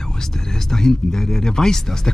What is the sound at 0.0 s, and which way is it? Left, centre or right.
Speech, centre.